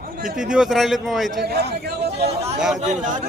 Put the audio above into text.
किती दिवस राहिलेत मग याचे? 10 दिवस.